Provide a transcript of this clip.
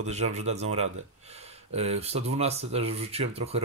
Podejrzewam, że dadzą radę. W 112 też wrzuciłem trochę.